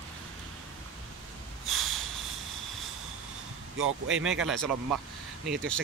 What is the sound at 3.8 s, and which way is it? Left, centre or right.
Speech, right.